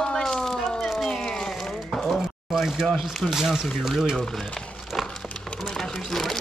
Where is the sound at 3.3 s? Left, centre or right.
Centre.